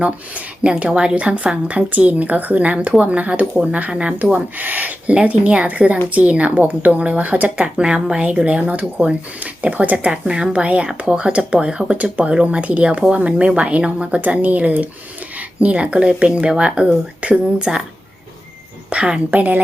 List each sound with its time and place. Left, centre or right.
0.0 s speech: right
18.9 s speech: right
19.3 s speech: right